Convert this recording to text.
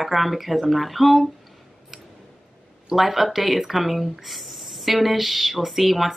Background because I'm not at home. Life update is coming soonish. We'll see once